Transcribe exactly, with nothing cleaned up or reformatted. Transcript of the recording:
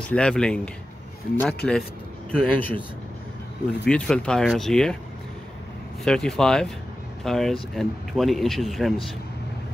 Leveling and not left two inches with beautiful tires here, thirty-five tires and twenty inches rims.